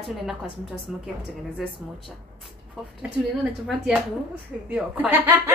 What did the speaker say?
Tunaenda kwa mtu wa smoky akutengenezee smocha. For free. Tunaenda na chapati hapo. Ndio, kwani.